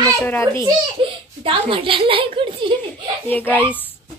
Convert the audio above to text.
चोरा दी। ये गाइस।